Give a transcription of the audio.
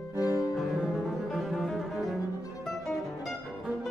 (no speech)